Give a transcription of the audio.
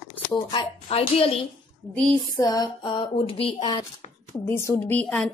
So ideally this would be an